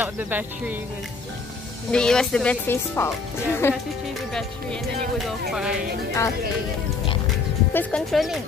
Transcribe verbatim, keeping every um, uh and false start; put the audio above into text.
The battery was. It was the battery's fault. Yeah, we had to change the battery and then it was all fine. Okay. Yeah. Who's controlling?